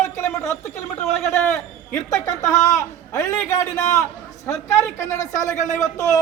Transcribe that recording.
Kilometre 10 kilometre ಒಳಗಡೆ ಇರ್ತಕ್ಕಂತಹ ಹಳ್ಳಿಗಾಡಿನ ಸರ್ಕಾರಿ ಕನ್ನಡ ಶಾಲೆಗಳನ್ನ ಇವತ್ತು.